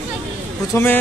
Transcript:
প্রথমে।